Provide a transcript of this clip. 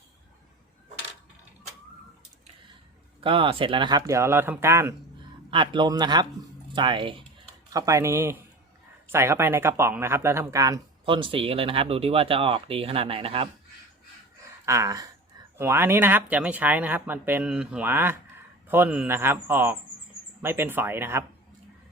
ก็เสร็จแล้วนะครับ เดี๋ยวเราทำการ อัดลมนะครับ ใส่เข้าไปในกระป๋องนะครับ แล้วทำการพ่นสีกันเลยนะครับ ดูที่ว่าจะออกดีขนาดไหนนะครับ หัวอันนี้นะครับจะไม่ใช้นะครับ มันเป็นหัว พ่นนะครับ ออก ไม่เป็นฝอยนะครับ